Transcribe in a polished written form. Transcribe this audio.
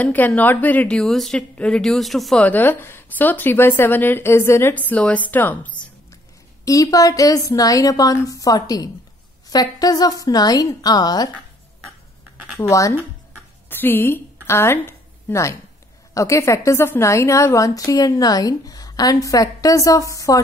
Cannot be reduced to further, so 3 by 7 is in its lowest terms. E part is 9 upon 14. Factors of 9 are 1, 3 and 9. Okay, factors of 9 are 1, 3 and 9, and factors of